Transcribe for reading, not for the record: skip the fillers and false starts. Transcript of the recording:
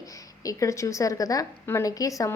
ఇక్కడ చూసారు కదా, మనకి.